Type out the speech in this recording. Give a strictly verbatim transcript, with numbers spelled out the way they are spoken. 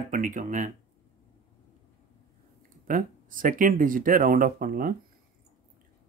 பண்ணிக்கோங்க. இப்போ second டிஜிட்டை round of பண்ணலாம்.